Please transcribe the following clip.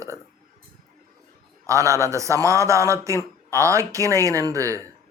ஆனால் அந்த சமாதானத்தின் ஆக்கினையினின்று.